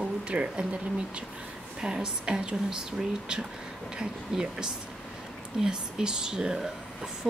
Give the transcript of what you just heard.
Order and limit pass edge on 3 tight years. Yes, it's.